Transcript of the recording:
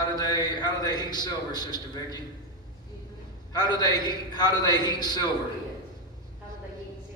How do they heat silver, Sister Vicky? How do they heat silver? How do they heat?